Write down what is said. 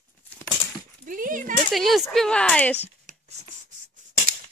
Блин, Да ты не успеваешь.